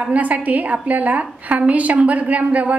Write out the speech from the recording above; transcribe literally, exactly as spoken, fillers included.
कारणासाठी आपल्याला हा मी शंभर ग्रॅम रवा.